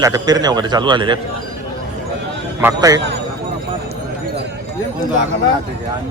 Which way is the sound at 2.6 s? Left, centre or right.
Centre.